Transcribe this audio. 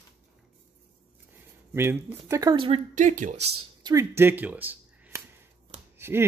I mean, that card's ridiculous. It's ridiculous. Jeez.